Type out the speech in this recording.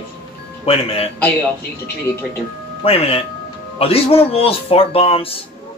Wait a minute. I also used a 3D printer. Wait a minute. Are these one of Royal's fart bombs?